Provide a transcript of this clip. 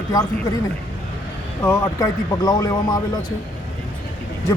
ત્યારથી કરીને અટકાયતી પગલાઓ લેવામાં આવેલા છે. જે